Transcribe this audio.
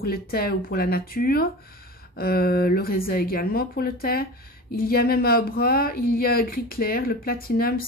Le teint ou pour la nature. Le raisin également pour le teint. Il y a même un brun, il y a un gris clair, le platinum.